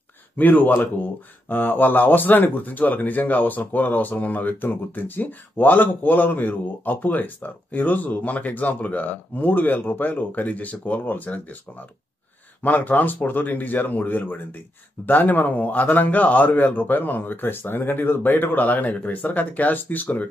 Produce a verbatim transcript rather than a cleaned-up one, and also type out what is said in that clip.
మీరు వాళ్ళకు వాళ్ళ అవసరాన్ని గుర్తించి, వాళ్ళకి నిజంగా అవసరం కూలర్ అవసరం ఉన్న వ్యక్తులను గుర్తించి వాళ్ళకు కూలరు మీరు అప్పుగా ఇస్తారు. ఈరోజు మనకు ఎగ్జాంపుల్గా మూడు వేల రూపాయలు ఖరీదు చేసే కూలర్ వాళ్ళు సెలెక్ట్ చేసుకున్నారు. మనకు ట్రాన్స్పోర్ట్ తోటి ఇంటికి చేర మూడు వేలు పడింది. దాన్ని మనము అదనంగా ఆరు వేల రూపాయలు మనం విక్రయిస్తాం. ఎందుకంటే ఈరోజు బయట కూడా అలాగనే విక్రయిస్తారు, కాకపోతే క్యాష్ తీసుకుని.